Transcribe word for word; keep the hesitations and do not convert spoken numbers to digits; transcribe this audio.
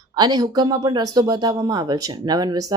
અને હુકમમાં પણ રસ્તો બતાવવામાં આવેલ છે. નવીન વિસ્તાર.